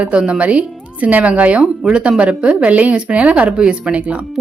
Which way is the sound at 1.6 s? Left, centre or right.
Right.